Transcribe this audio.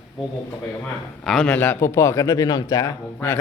โบกกลับไปกลับมา เอานั่นละพบพ้อกันเด้อพี่น้องจ๋า ผม